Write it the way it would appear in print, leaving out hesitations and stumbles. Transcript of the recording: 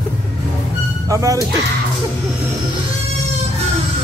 I'm out of here.